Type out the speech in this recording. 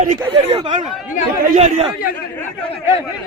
கையடியா.